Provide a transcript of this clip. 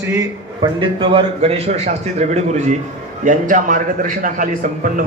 श्री पंडित प्रवर गणेश्वर शास्त्री द्रविड गुरुजी यांच्या मार्गदर्शनाखाली संपन्न.